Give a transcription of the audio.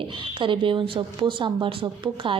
ಕರಿಬೇವಿನ ಸೊಪ್ಪು, ಸಾಂಬಾರು ಸೊಪ್ಪು, ಕಾಯಿ.